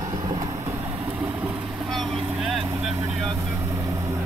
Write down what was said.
How was that? Is that pretty awesome?